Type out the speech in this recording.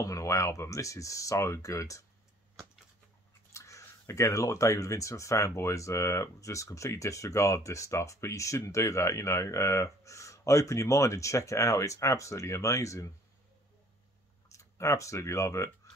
Phenomenal album. This is so good. Again, a lot of David Vincent fanboys just completely disregard this stuff, but you shouldn't do that, you know. Open your mind and check it out. It's absolutely amazing. Absolutely love it.